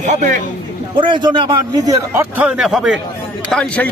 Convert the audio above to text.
হবে, প্রয়োজনে আমার নিজের অর্থায়নে হবে। তাই সেই।